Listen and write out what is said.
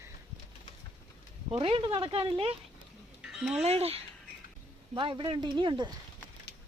കുറേ ഉണ്ട് നടക്കാനില്ലേ മുളയുടെ. വാ, ഇവിടെ ഉണ്ട്, ഇനിയുണ്ട്.